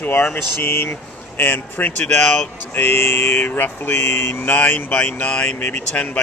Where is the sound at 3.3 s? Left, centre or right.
Left.